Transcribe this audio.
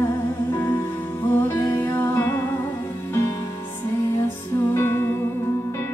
Vågar jag säga så?